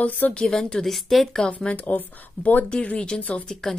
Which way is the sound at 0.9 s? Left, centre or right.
Centre.